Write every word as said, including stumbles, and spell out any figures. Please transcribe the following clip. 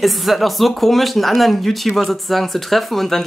Es ist halt auch so komisch, einen anderen YouTuber sozusagen zu treffen und dann